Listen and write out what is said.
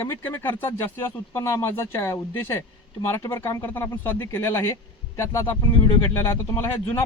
कमीत कमी खर्चात जास्तीत जास्त उत्पन्न हा माझा उद्देश आहे. तो महाराष्ट्रभर काम करताना आपण साध्य केलेला आहे. त्यातला आता आपण मी व्हिडिओ घेतलेला आहे. आता तुम्हाला हे जुना.